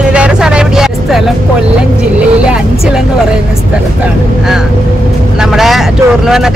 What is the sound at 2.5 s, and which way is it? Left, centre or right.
Speech, centre.